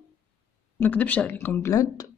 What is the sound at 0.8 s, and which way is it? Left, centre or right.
Speech, left.